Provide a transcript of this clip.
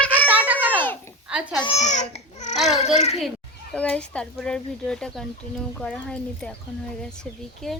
Tata করো। আচ্ছা আচ্ছা, দাঁড়াও, দোল খেয়ে। তো গাইস, তারপরে আর ভিডিওটা কন্টিনিউ করা হয়নি। তো এখন হয়ে গেছে বিকেল।